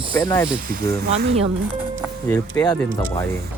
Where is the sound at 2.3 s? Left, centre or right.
Centre.